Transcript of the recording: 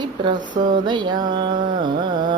பிரசோதயாத்.